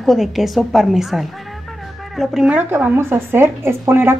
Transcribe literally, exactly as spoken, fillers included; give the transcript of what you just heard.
De queso parmesano. Lo primero que vamos a hacer es poner a